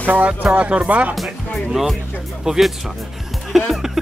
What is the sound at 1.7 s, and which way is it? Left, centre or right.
Speech, centre.